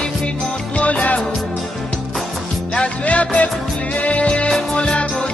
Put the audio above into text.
Finn mont tro lao. Laswer pe koule, mo lagorz